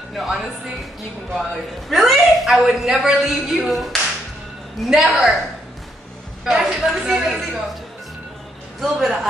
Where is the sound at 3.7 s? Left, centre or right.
Centre.